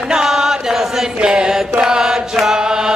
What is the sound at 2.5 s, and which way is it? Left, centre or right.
Chant, centre.